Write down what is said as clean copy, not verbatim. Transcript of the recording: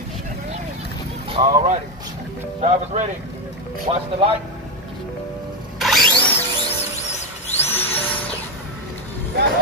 All righty. Drivers ready. Watch the light.